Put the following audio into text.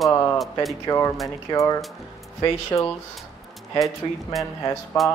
Pedicure, manicure, facials, hair treatment, hair spa.